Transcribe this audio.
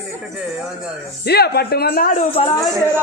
ఇక పట్టుమన్నాడు బలాదే.